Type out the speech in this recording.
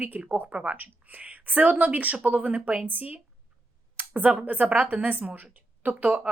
Кількох проваджень. Все одно більше половини пенсії забрати не зможуть. Тобто